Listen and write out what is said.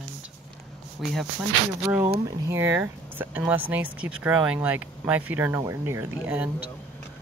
We have plenty of room in here, unless Nace keeps growing. Like, my feet are nowhere near the end.